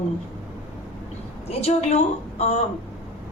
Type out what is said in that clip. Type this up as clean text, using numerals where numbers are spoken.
ನಿಜವಾಗ್ಲೂ.